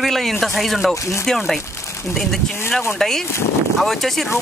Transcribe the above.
వీళ్ళ ఇంత సైజు ఉండవు, ఇంతే ఉంటాయి, ఇంత ఇంత చిన్నగా ఉంటాయి. అవి వచ్చేసి.